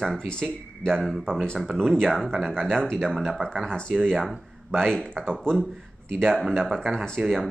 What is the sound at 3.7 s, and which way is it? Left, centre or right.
Speech, centre.